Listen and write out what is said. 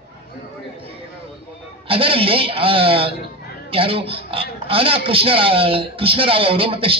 ಅದರಲ್ಲಿ ಯಾರು ಆನಾ ಕೃಷ್ಣರಾವ್ ಅವರು ಮತ್ತೆ.